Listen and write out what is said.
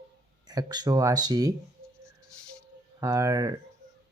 180। আর।